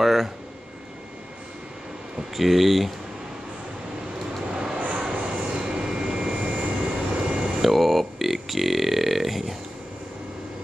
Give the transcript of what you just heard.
Ok. OPQR.